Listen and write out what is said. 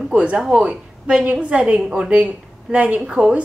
Của giáo hội về những gia đình ổn định là những khối.